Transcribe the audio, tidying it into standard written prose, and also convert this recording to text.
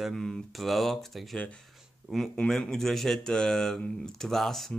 Jsem prorok, takže umím udržet tvář.